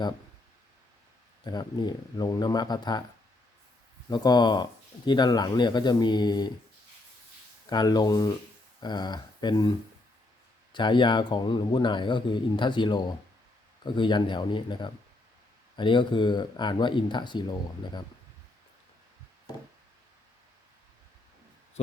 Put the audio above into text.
นะครับนี่ลงนมะพัทธะ แล้วก็ที่ด้านหลังเนี่ยก็จะมี การลง เป็น ฉายาของหลวงปู่หน่ายก็คืออินทสีโล ก็คือยันแถวนี้นะครับ อันนี้ก็คืออ่านว่าอินทสีโลนะครับ